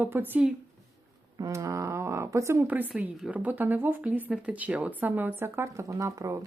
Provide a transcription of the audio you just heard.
По цьому прислів'ю: робота не вовк, ліс не втече. От саме оця карта, вона про.